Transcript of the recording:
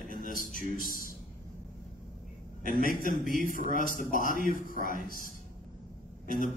In this juice, and make them be for us the body of Christ and the